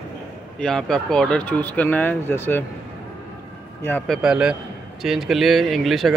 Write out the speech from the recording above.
यहाँ पे आपको ऑर्डर चूज़ करना है, जैसे यहाँ पे पहले चेंज कर लिए इंग्लिश। अगर।